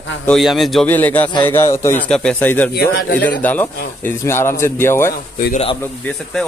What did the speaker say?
तो यहाँ में जो भी लेकर खाएगा तो इसका पैसा इधर दो, इधर डालो, इसमें आराम से दिया हुआ है, तो इधर आप लोग दे सकते हैं।